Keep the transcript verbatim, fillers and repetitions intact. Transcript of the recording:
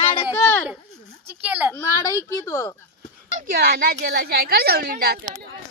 कर चिकेल. नाडई की तो केळा ना जेला सायकल जाऊन.